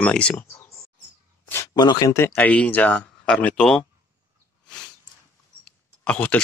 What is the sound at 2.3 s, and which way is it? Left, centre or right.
Speech, centre.